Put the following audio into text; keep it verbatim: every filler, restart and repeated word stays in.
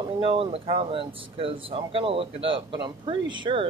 Let me know in the comments, because I'm gonna look it up, but I'm pretty sure.